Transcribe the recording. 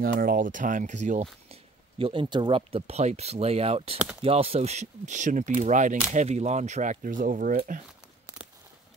On it all the time because you'll interrupt the pipe's layout. You also shouldn't be riding heavy lawn tractors over it.